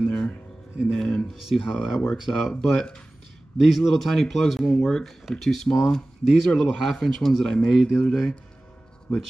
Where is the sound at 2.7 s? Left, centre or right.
Left.